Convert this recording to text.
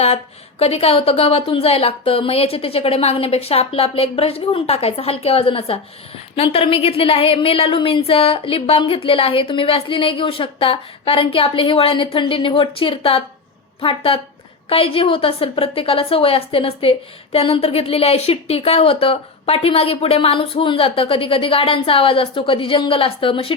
कधी काय होतं, गावातून जायला लागतं, मग याच्या त्याच्याकडे मागण्यापेक्षा आपलं आपलं एक ब्रश घेऊन टाकायचा हलक्या वजनाचा. नंतर मी घेतलेलं आहे मेलालुमिनचं लिप बाम घेतलेलं आहे. तुम्ही वॅसलीनही घेऊ शकता, कारण की आपले हिवाळ्याने थंडीने होठ चिरतात, फाटतात, काही जे होत असेल, प्रत्येकाला सवय असते नसते. त्यानंतर घेतलेली आहे शिट्टी. काय होतं, पाठीमागे पुढे माणूस होऊन जातं, कधी कधी गाड्यांचा आवाज असतो, कधी जंगल असतं, मग.